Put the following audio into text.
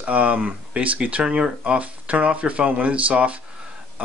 Basically turn off your phone when it's off.